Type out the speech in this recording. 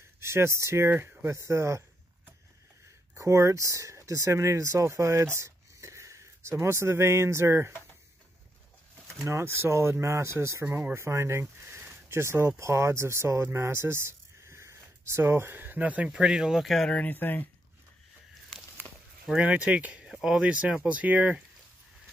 Schists here with quartz, disseminated sulfides. So most of the veins are not solid masses from what we're finding, just little pods of solid masses. So nothing pretty to look at or anything. We're going to take all these samples here.